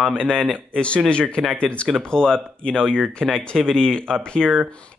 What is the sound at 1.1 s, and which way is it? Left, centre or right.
Speech, left.